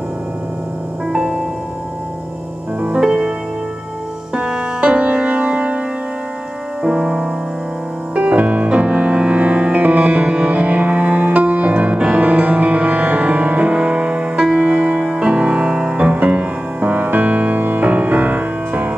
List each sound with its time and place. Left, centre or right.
1.1 s music: centre
3.0 s music: centre
4.4 s music: centre
6.8 s music: centre